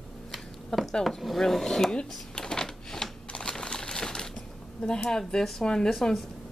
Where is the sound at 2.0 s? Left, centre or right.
Left.